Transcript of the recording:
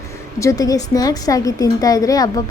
ಜೊತೆಗೆ ಸ್ನ್ಯಾಕ್ಸ್ ಆಗಿ ತಿಂತಾಯಿದ್ರೆ.